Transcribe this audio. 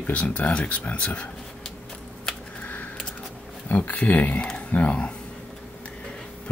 Isn't that expensive. Okay, now.